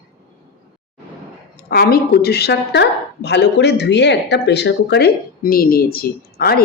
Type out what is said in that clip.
আমি কচুর শাকটা ভালো করে ধুয়ে একটা প্রেশার কুকারে নিয়ে নিয়েছি। আর